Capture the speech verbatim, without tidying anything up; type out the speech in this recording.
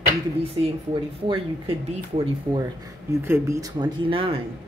You could be seeing forty-four. You could be forty-four. You could be twenty-nine.